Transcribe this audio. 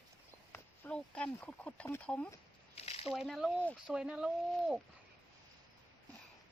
ปลูกกันขุดๆถมๆ สวยนะลูก สวยนะลูก